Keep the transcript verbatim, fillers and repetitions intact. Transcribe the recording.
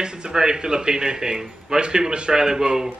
Guess it's a very Filipino thing. Most people in Australia will